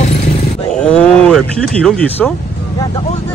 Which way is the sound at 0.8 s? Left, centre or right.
Centre.